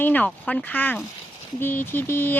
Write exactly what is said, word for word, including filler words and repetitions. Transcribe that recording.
หน่อค่อนข้างดีทีเดียว